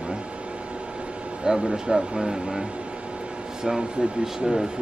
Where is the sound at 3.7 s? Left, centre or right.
Centre.